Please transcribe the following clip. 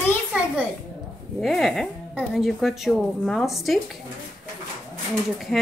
So good. Yeah, and you've got your mahlstick and your